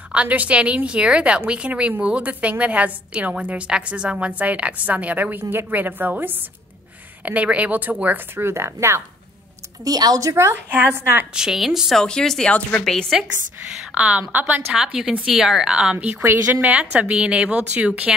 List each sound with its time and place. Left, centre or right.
0.1 s a woman's voice: right
5.4 s a woman's voice: right
7.2 s a woman's voice: right
8.4 s speech: right
9.8 s speech: right
10.3 s speech: right
10.7 s a woman's voice: right
11.3 s speech: centre
12.0 s speech: centre
13.9 s a woman's voice: centre
14.7 s a woman's voice: centre